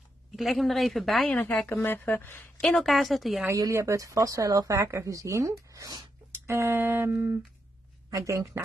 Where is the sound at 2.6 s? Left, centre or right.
Centre.